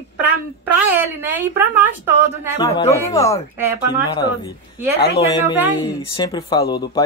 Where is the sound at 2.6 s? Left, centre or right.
Centre.